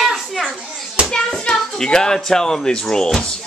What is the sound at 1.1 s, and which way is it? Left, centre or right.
A child's voice, centre.